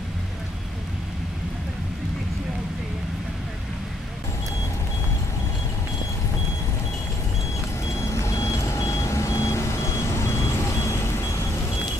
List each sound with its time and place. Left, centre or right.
8.0 s vehicle: left